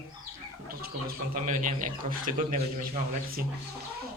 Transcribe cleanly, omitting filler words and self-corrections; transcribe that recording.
Troszeczkę posprzątamy, nie wiem, jak w tygodniu będziemy mieć mało lekcji.